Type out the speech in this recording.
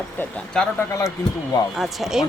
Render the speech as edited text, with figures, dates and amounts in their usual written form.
চারোটা colour কিন্তু wow. আচ্ছা, এই।